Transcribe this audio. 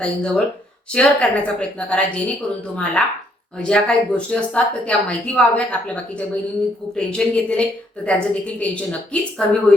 ताईंजवळ share करण्याचा प्रयत्न करा, जेणेकरून तुम्हाला ज्या काही गोष्टी असतात तर त्या माहिती व्हाव्यात. आपल्या बाकीच्या बहिणींनी खूप टेन्शन घेतलेले, तर त्यांचं देखील टेन्शन नक्कीच कमी होईल.